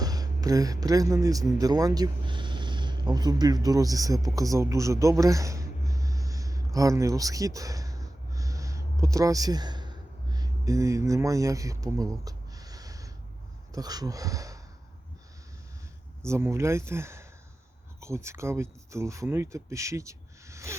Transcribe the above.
Пригнаний з Нідерландів. Автомобіль в дорозі себе показав дуже добре. Гарний розхід по трасі і немає ніяких помилок. Так що замовляйте, кого цікавить, телефонуйте, пишіть.